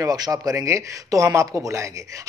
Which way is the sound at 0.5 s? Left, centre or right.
Right.